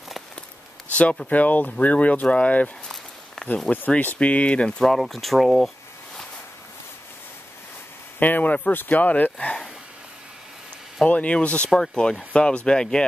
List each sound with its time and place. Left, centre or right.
1.3 s speech: left
3.4 s a sound: centre
3.9 s speech: left
4.8 s speech: centre
8.2 s speech: left
11.1 s speech: left